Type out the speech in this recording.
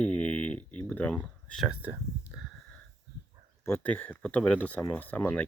І буде вам щастя. По тому ряду саме.